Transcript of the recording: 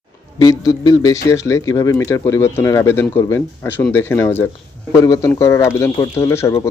বিদ্যুৎ বিল বেশি আসলে কিভাবে মিটার পরিবর্তনের আবেদন করবেন, আসুন দেখে নেওয়া যাক। পরিবর্তন করার আবেদন করতে হলে সর্বপ্রথম।